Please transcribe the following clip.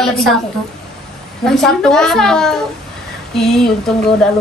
Sabtu. Hari Sabtu. Ih, untung gue udah.